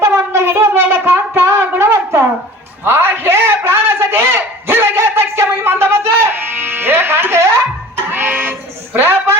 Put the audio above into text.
ಹಿಡಿಯಬೇಡ ಕಾಂತ ಗುಣವಂತ. ಆ ಹೇ ಪ್ರಾಣ ಸತಿ, ಧೀರಗೆ ತಕ್ಕೆ ಮೈ ಮಂದ ಮತ್ತೆ ಹೇ ಕಾಂತೆ.